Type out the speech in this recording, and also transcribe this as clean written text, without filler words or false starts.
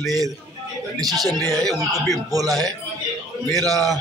Decision लिया है, उनको भी बोला है। मेरा।